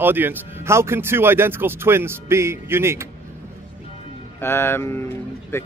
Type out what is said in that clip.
Audience, how can two identical twins be unique?